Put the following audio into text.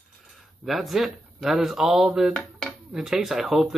That's it. That is all that it takes. I hope